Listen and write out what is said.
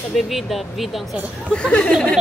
Sabi, Vida, Vida ang sarap.